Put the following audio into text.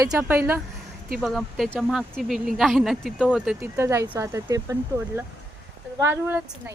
त्याच्या पहिलं ती बघा, त्याच्या मागची बिल्डिंग आहे ना, तिथं होतं, तिथं जायचो. आता ते पण तोडलं, तर वारुळच नाही.